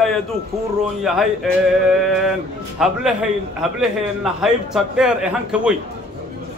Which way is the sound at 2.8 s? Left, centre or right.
Centre.